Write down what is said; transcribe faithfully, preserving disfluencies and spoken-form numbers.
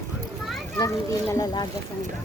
Na hindi nalalagas ang.